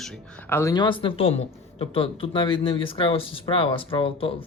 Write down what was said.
Але нюанс не в тому. Тобто тут навіть не в яскравості справа, а справа в